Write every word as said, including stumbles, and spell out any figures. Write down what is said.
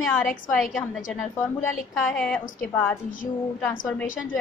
Are x Y का हमने general formula लिखा है। उसके बाद you transformation जो।